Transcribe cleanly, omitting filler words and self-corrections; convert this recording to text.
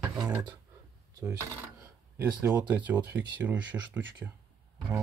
Вот. То есть, если вот эти вот фиксирующие штучки.